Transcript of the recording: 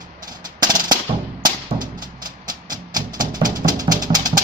(no speech)